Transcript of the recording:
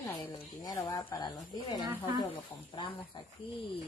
El dinero va para los víveres, nosotros lo compramos aquí.